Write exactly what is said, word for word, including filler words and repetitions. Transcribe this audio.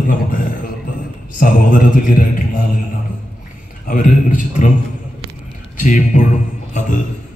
നമ്മുടെ സഹോദര തുല്യരായിട്ടുള്ള ആളുകളാണ്. അവർ ഒരു ചിത്രം ചെയ്യുമ്പോഴും അത്.